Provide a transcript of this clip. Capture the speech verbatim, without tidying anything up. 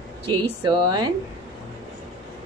Jason.